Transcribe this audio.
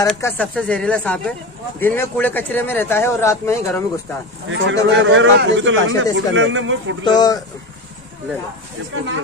भारत का सबसे जहरीला सांप है। दिन में कूड़े कचरे में रहता है और रात में ही घरों में घुसता है। सोते हुए लोगों को काटने की खासियत है इसके अंदर। तो ले लो।